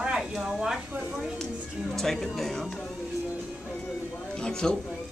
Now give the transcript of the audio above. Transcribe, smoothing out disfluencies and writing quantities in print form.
All right, y'all watch what Brandon's doing. Tape it down. Like so.